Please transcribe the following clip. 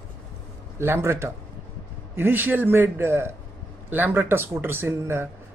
Lambretta. Initial made Lambretta scooters in